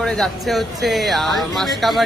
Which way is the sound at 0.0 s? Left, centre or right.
Centre.